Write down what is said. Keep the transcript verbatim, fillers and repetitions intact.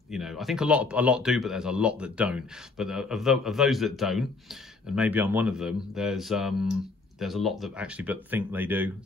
You know, I think a lot, a lot do, but there's a lot that don't. But of, the, of those that don't, and maybe I'm one of them, there's um, there's a lot that actually but think they do.